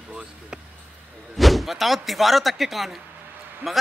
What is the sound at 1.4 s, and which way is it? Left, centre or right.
A man's voice, centre.